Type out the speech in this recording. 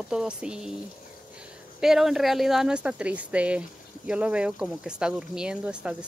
Todo así. Pero en realidad no está triste. Yo lo veo como que está durmiendo, está.